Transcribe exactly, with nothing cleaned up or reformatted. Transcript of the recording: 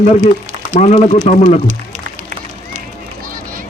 అందరికీ, మా అన్నలకు, తమ్ముళ్లకు.